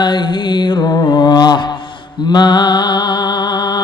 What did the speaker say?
Rahman.